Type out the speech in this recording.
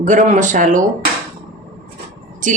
ગરમ મસાલો.